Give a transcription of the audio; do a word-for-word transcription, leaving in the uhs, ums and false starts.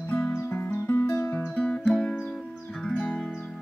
(no speech)